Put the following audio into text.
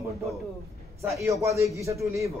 Mboto. Sasa hiyo kwanza ikiisha tu ni hivyo.